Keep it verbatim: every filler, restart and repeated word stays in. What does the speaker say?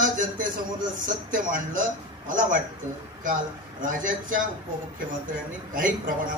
जनतेसमोर जर सत्य मांडलं, मला वाटतं काल राज्याच्या उपमुख्यमंत्र्यांनी काही प्रमाणात.